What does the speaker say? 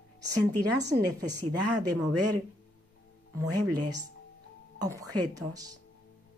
Sentirás necesidad de mover muebles, objetos.